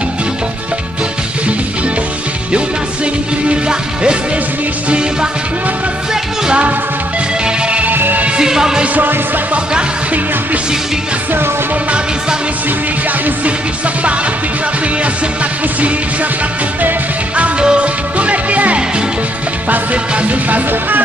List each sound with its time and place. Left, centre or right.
3.4 s music: right
7.8 s music: right
8.4 s music: centre
8.9 s music: right
9.5 s music: right
17.4 s music: right